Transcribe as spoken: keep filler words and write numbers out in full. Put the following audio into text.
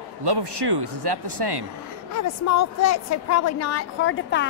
Love of shoes, is that the same? I have a small foot, so probably not. Hard to find.